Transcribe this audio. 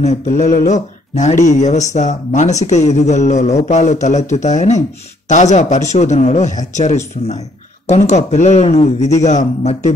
పిల్లలలో నాడీ వ్యవస్థ, మానసిక ఎదుగుదలలో లోపాలు తలెత్తుతాయని తాజా పరిశోధనలు హెచ్చరిస్తున్నాయి. కనుక పిల్లలను విధిగా మట్టి